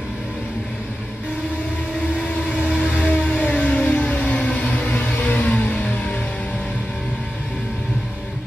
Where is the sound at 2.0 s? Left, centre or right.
Left.